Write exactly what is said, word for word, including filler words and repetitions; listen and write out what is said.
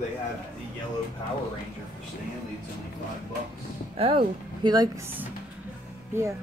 They have the yellow Power Ranger for Stanley. It's only five bucks. Oh, he likes, yeah.